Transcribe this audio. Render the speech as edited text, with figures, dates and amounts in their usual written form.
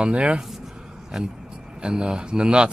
On there, and the nut.